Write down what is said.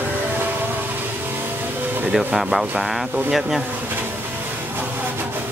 Để được báo giá tốt nhất nhé.